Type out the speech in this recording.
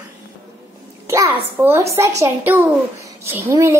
Class 4, section 2। यही में।